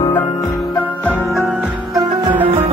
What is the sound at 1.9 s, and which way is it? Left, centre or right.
Music, centre.